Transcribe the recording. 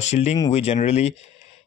Shielding, we generally